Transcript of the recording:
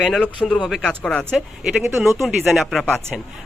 প্যানেলও সুন্দরভাবে কাজ করা আছে। এটা কিন্তু নতুন ডিজাইনে আপনারা পাচ্ছেন।